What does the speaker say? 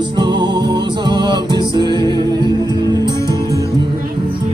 Snows of December.